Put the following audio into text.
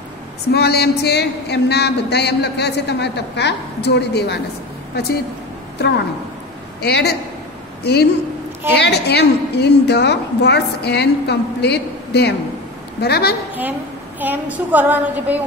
Small એમ છે, એમના બધા એમ લખ્યા છે, તમારે ટપકા જોડી દેવાના છે. પછી 3, Add M in the words and complete them, બરાબર? એમ એમ શું કરવાનું છે ભાઈ?